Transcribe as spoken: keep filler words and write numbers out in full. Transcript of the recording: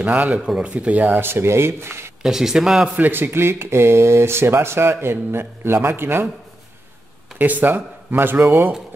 El colorcito ya se ve ahí. El sistema FlexiClick eh, se basa en la máquina, esta, más luego.